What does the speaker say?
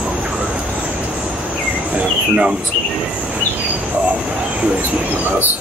Yeah, for now I'm just gonna leave it. Rain's making a mess.